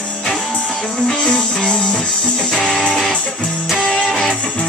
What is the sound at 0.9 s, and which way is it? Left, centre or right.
Music, left.